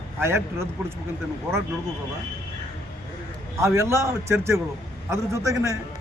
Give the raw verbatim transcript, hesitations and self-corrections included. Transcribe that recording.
ಆ ಆ್ಯಕ್ಟ್ ರದ್ದುಪಡಿಸ್ಬೇಕಂತ ಏನು ಹೋರಾಟ ನಡೆದದ, ಅವೆಲ್ಲ ಚರ್ಚೆಗಳು. ಅದ್ರ ಜೊತೆಗೇ.